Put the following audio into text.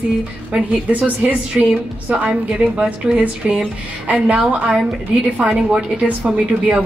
This was his dream, so I'm giving birth to his dream, and now I'm redefining what it is for me to be a